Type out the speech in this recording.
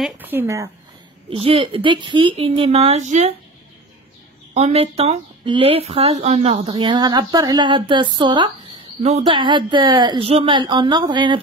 Primaire. Je décris une image en mettant les phrases en ordre. يعني غنعبر على هاد الصورة، نوضع هاد الجمل en ordre، يعني.